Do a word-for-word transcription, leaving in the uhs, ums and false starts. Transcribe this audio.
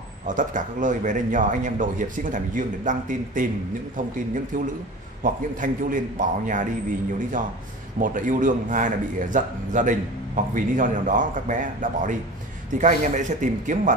Ở tất cả các nơi về đây nhờ anh em đội hiệp sĩ Nguyễn Thành Bình Dương để đăng tin tìm những thông tin những thiếu nữ hoặc những thanh thiếu niên bỏ nhà đi vì nhiều lý do. Một là yêu đương, hai là bị giận gia đình, hoặc vì lý do nào đó các bé đã bỏ đi. Thì các anh em sẽ tìm kiếm và.